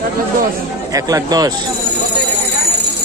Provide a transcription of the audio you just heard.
1,10,000।